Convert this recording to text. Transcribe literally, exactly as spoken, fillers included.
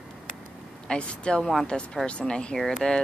I still want this person to hear this.